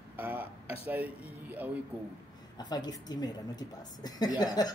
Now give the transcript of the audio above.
Ashaye i-away goal. Afake isitimela, not ibhasi. Yeah.